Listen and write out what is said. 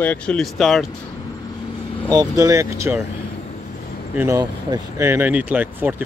Actually start of the lecture, you know, and I need like 40.